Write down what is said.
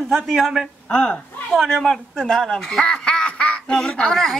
সাথী হবে। হ্যাঁ। পনে মারতে ধান আনতে। আমরা।